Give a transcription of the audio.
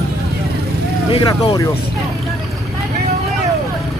Migratorios.